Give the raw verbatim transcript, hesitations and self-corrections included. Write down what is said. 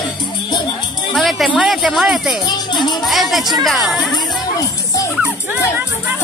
Muévete, muévete, muévete. Este chingado.